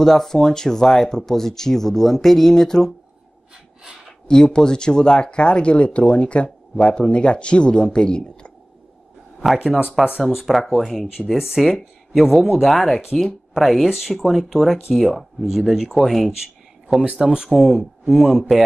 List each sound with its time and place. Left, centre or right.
0.0 s speech: centre
4.3 s speech: centre
10.0 s speech: centre
11.1 s speech: centre
17.0 s speech: centre
17.5 s speech: centre